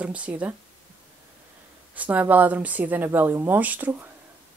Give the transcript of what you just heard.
Adormecida. Se não é Bela Adormecida, é na Bela e o Monstro.